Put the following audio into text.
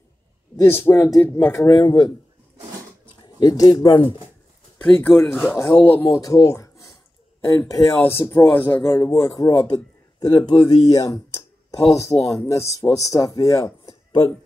This, when I did muck around with it, it did run pretty good. It's got a whole lot more torque and power. I was surprised I got it to work right, but then it blew the pulse line. That's what stuffed me up. But